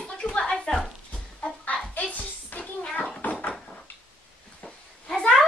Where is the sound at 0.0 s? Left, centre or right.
Left.